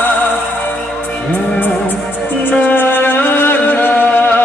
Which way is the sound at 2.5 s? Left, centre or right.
Left.